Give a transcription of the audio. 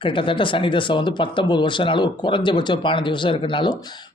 கிட்டத்தட்ட சனி தசை வந்து 19 வருஷம்னாலும் ஒரு குறைஞ்சபட்சம் 15 வருஷம் இருக்குனாலும்.